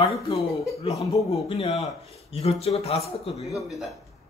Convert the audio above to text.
가격표를 안 보고 그냥 이것저것 다 샀거든요. 이겁니다.